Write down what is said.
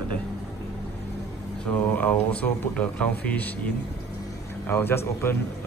There. So I'll also put the clownfish in. I'll just open